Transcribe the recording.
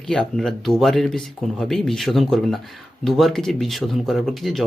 কি আপনারা দুবারের বেশি কোনোভাবেই বীজ শোধন করবেন না। দুবার কিছু বীজ শোধন করার পর কি জল।